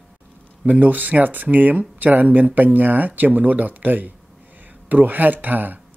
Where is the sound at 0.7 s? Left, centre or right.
Right.